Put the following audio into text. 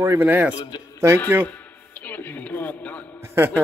I even ask. Thank you.